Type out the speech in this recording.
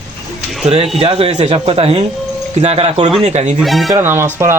তোরে কি যা করেছে এসব কথা? হি, কেনাকাটা করবি না কেন? ঈদের দিন করা নামাজ পড়া।